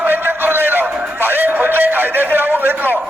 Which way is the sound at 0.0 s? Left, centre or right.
Right.